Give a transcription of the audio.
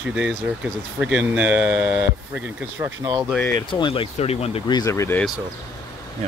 Few days there because it's friggin' construction all day. It's only like 31 degrees every day, so.